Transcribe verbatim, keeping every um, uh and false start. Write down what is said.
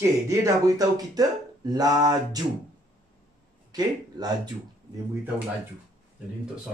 Okey, dia dah beritahu kita laju. Okey, laju. Dia beritahu laju. Jadi untuk soalan